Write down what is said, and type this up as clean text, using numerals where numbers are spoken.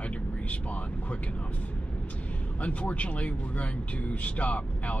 I didn't respond quick enough. Unfortunately, we're going to stop out.